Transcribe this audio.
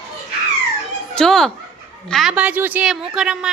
જો આ બાજુ છે મુકરમા.